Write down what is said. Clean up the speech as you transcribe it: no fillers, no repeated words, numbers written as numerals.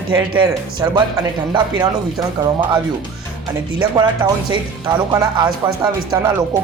ઠેર ઠેર શરબત અને ઠંડા પીણાનું વિતરણ કરવામાં આવ્યું અને તિલકવાડા ટાઉન સહિત તાલુકાના આસપાસના વિસ્તારના લોકો.